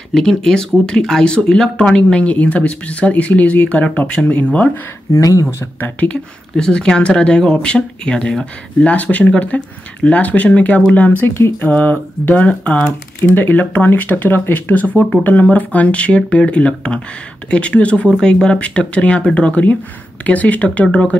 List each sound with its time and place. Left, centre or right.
0.1 s speech: centre; by 4.6 s left
5.1 s speech: left
6.0 s speech: left
6.5 s speech: centre
8.9 s speech: left
11.2 s speech: left
11.6 s speech: left
12.8 s speech: left